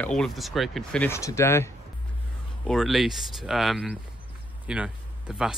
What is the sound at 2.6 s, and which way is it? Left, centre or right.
Speech, centre.